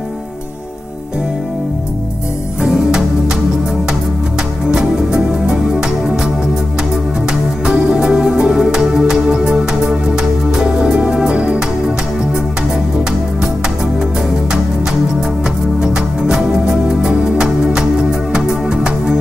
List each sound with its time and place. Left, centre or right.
4.6 s music: centre
7.6 s music: centre
15.8 s music: centre